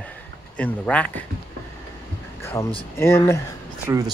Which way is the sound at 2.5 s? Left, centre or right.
Centre.